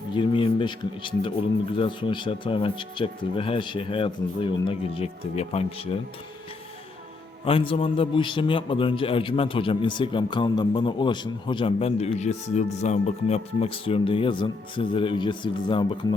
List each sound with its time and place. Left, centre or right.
0.1 s a man's voice: left
7.4 s a man's voice: left